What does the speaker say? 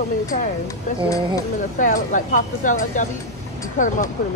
So many times, especially put them in a salad, like pasta salad like y'all eat. You cut them up, put them.